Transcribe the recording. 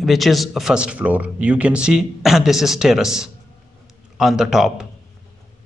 Which is first floor. You can see this is terrace on the top.